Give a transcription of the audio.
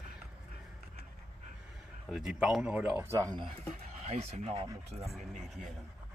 Also die bauen heute auch Sachen, ne? Heiße Naht noch zusammengenäht hier.